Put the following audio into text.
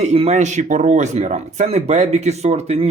І менші по розмірам. Це не бебіки сорти, ні.